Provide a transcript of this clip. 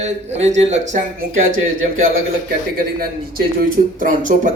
અમે જે લક્ષ્યાંક મૂક્યા છે, જેમ કે અલગ અલગ કેટેગરીના નીચે જોઈશું 300.